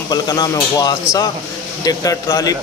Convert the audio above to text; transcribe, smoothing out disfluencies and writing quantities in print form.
पलकाना में हुआ हादसा, ट्रैक्टर ट्राली।